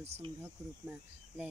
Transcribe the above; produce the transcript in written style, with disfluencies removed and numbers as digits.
सङ्ग्रहको रूपमा।